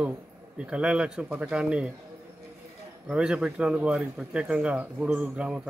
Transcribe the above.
ఈ కళ్యాణ లక్ష్మి పథకాన్ని ప్రవేశపెట్టినందుకు వారికి ప్రత్యేకంగా గూడూరు గ్రామ.